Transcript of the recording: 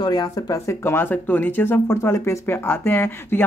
और यहाँ से पैसे कमा सकते हो। नीचे सब फोर्थ वाले पेज पे आते हैं तो यहाँ।